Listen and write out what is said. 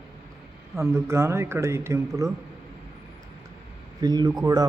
అందుకు గాను ఇక్కడ ఈ టెంపుల్ విల్లు కూడా.